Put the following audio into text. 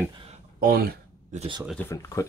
On the just sort of different quick